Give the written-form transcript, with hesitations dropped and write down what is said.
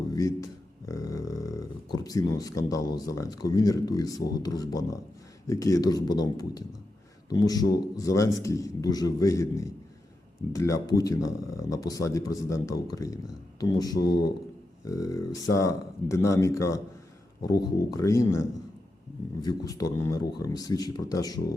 Від корупційного скандалу Зеленського. Він рятує свого дружбана, який є дружбаном Путіна. Тому що Зеленський дуже вигідний для Путіна на посаді президента України. Тому що вся динаміка руху України, в яку сторону ми рухаємо, свідчить про те, що